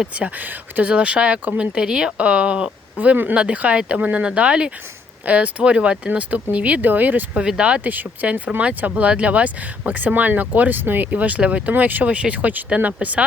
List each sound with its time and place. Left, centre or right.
0.2 s speech: right; by 2.1 s centre
2.1 s speech: right
7.4 s speech: centre; by 12.0 s right
12.0 s speech: right